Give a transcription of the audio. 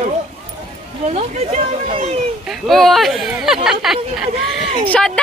Oway. Shut.